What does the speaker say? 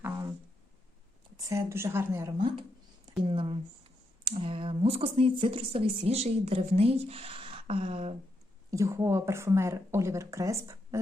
Це дуже гарний аромат. Він мускусний, цитрусовий, свіжий, деревний. Його парфумер Олівер Кресп.